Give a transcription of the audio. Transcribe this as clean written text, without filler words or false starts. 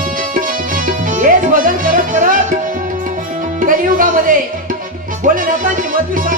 हेच भजन करत करत कलियुगामध्ये भोलेनाथांची मदवी.